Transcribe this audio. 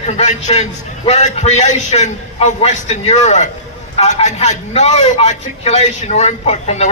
Conventions were a creation of Western Europe and had no articulation or input from the